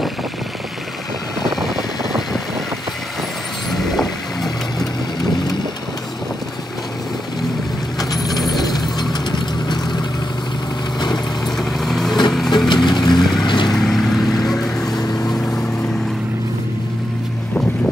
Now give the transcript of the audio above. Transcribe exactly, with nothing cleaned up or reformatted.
(no speech)